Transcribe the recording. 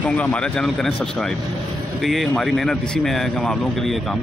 कहूँगा हमारा चैनल करें सब्सक्राइब, क्योंकि ये हमारी मेहनत इसी में है कि हम आप लोगों के लिए काम।